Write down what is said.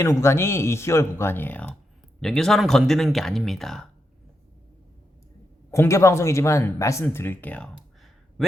구간이 이 희열 구간이에요. 여기서는 건드는 게 아닙니다. 공개 방송이지만 말씀드릴게요. 왜